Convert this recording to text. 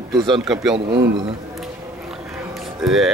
Anos campeão do mundo, né?